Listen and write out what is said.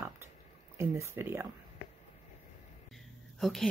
In this video. Okay.